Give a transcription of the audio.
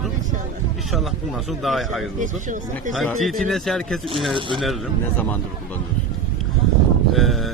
İnşallah. İnşallah bundan sonra daha iyi hayırlı olur. Geçmiş olsun. Yani Teşekkür ederim. TTNS herkese öneririm. Ne zamandır kullanıyorsun?